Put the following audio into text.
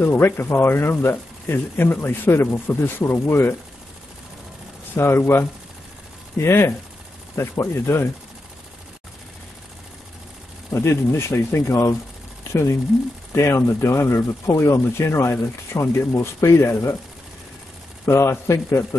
Little rectifier in them that is eminently suitable for this sort of work. So yeah, that's what you do. I did initially think of turning down the diameter of the pulley on the generator to try and get more speed out of it, but I think that the